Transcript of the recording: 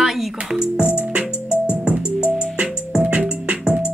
나 이거.